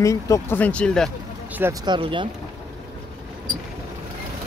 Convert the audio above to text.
2009-yilda ishlab chiqarilgan.